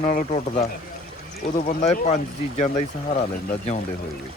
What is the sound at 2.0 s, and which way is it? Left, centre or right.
Speech, left.